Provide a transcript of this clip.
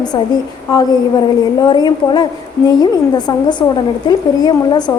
சதி ஆகிய இவர்கள் எல்லோரையும் போல நீயும் இந்த சங்கசூடனிடத்தில் பிரியமுள்ள.